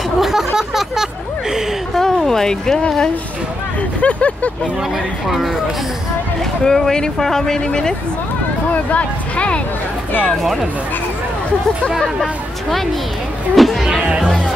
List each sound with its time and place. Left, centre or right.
0.2 s a sound: centre
2.0 s speech: centre
4.0 s speech: left
6.6 s speech: centre
8.7 s speech: left
10.2 s speech: centre
13.6 s speech: centre